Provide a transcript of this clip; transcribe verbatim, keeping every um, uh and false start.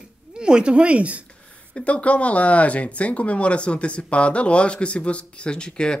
muito ruins. Então calma lá, gente, sem comemoração antecipada. Lógico que se, você, se a gente quer